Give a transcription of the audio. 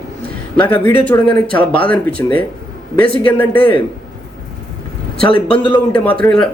నాకు ఆ వీడియో చూడగానే చాలా బాధ అనిపించింది. బేసిక్గా ఏంటంటే చాలా ఇబ్బందుల్లో ఉంటే మాత్రం ఇలా.